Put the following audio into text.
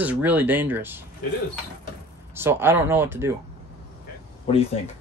This is really dangerous. It is. So I don't know what to do. Okay. What do you think?